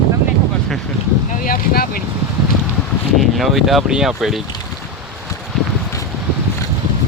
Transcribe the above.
તમને ખબર, નવી આપણી ના પડી. નવી તો આપણી અહીંયા પડી.